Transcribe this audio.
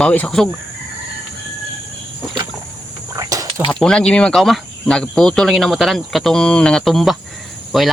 Bawi sa kusog. So hapunan gyud mi, mga kauma. Nagputol lang ginamo tanan katong nangatumba. Way.